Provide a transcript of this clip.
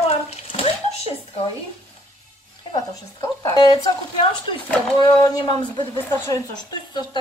No i to wszystko. I chyba to wszystko, tak. Co kupiłam? Sztućce, bo nie mam zbyt wystarczająco sztućców.